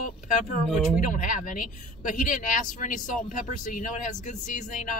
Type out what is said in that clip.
Pepper, which we don't have any, but he didn't ask for any salt and pepper, so you know it has good seasoning on.